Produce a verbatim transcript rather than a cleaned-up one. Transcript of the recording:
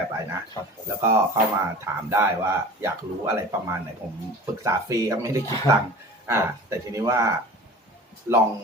ไปนะ ครับผม แล้วก็เข้ามาถามได้ว่าอยากรู้อะไรประมาณไหนผมปรึกษาฟรีครับไม่ได้คิดตังค์อ่า แต่ทีนี้ว่า ลอง